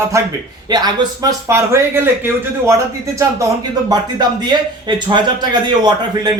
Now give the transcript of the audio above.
থাকবে। এই আগস্ট মাস পার হয়ে গেলে কেউ যদি অর্ডার দিতে চান, তখন কিন্তু বাড়তি দাম দিয়ে এই 6000 টাকা দিয়ে ওয়াটার ফিল্টার।